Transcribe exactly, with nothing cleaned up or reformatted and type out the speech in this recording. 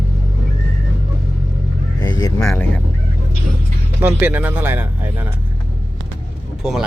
แอร์เย็นมากเลยครับ นนท์เปลี่ยนอันนั้นเท่าไหร่นะไอ้นั่นอะ พวงมาลัย.